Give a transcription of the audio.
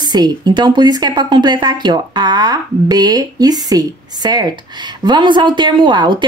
C. Então, por isso que é para completar aqui, ó, A, B e C, certo? Vamos ao termo A. O